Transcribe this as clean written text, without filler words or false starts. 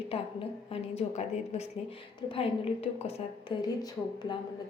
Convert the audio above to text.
टाकलं आणि झोका देत बसले. तर फायनली तो कसा तरी झोपला. म्हणलं.